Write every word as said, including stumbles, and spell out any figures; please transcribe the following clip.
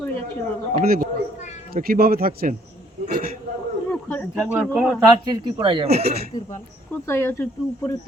করে যাচ্ছি বাবা। আপনি তো কিভাবে থাকছেন? কোনো থাকছি, কি করা যাবে? কোথায় আছে উপরে।